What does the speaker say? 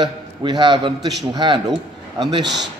We have an additional handle, and this